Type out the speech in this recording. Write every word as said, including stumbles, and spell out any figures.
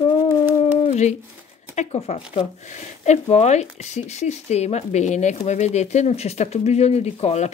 Così, ecco fatto. E poi si sistema bene, come vedete non c'è stato bisogno di colla.